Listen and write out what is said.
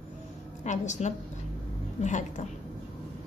على جنب هكذا.